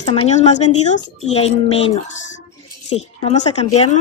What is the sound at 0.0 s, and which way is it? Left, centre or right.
A woman's voice, left.